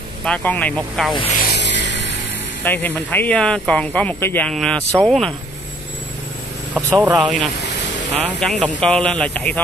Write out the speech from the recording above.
Ba con này một cầu. Đây thì mình thấy còn có một cái dàn số nè, hộp số rời nè, gắn động cơ lên là chạy thôi.